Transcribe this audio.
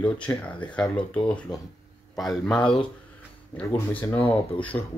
Veloce a dejarlo todos los palmados. Algunos me dicen, no, Peugeot es